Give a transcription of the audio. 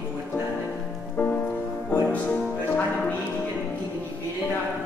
Mondlandung. Und durch alle Medien gingen die Bilder.